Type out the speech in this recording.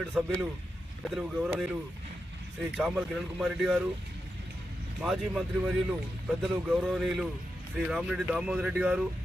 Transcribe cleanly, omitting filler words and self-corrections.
సభ్యులు పెద్దలు గౌరవనీయులు శ్రీ చామల కిరణ్ కుమార్ రెడ్డి గారు, మాజీ మంత్రివర్యులు పెద్దలు గౌరవనీయులు శ్రీ రామిరెడ్డి దామోదర్ రెడ్డి గారు.